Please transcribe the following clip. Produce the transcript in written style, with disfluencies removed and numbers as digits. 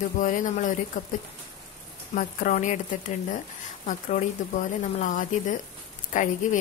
ഇതുപോലെ നമ്മൾ ഒരു കപ്പ് മക്രോണി എടുത്തിട്ടുണ്ട്. മക്രോണി ഇതുപോലെ നമ്മൾ ആദ്യം ഇത് കഴുകി.